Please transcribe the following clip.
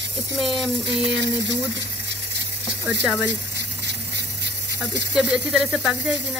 इसमें ये हमने दूध और चावल, अब इसके भी अच्छी तरह से पक जाएगी ना।